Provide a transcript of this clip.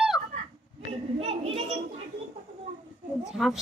ঝাপসা।